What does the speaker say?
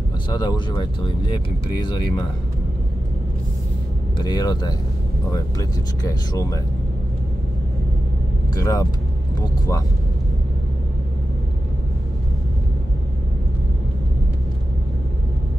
A sada uživajte u ovim lijepim prizorima prirode ove Plitvičke šume, grab, bukva.